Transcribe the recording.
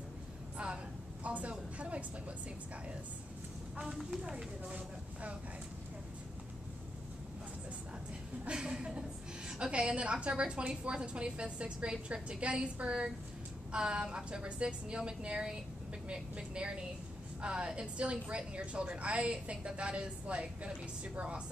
Also, how do I explain what Same Sky is? You already did a little bit. Oh, okay. I missed that. Okay, and then October 24th and 25th, sixth grade trip to Gettysburg. October 6th, Neil McNerney, Instilling Grit in Your Children. I think that that is like going to be super awesome.